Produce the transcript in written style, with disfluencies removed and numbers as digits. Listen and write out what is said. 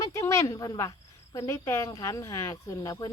มันจังแม่นเพิ่นว่าเพิ่นได้แต่งขันหาขึ้นแล้วเพิ่น